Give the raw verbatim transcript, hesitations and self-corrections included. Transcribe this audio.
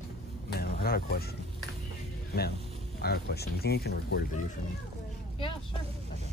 Ma'am, I got a question. Ma'am, I got a question. You think you can record a video for me? Yeah, sure. Okay.